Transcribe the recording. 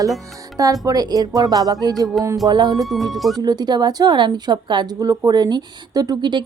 তারপরে এরপর বাবাকে যে বলা হলো তুমি কচুরলতিটা বাছো আর আমি সব কাজগুলো করে নিই। তো টুকিটাকি।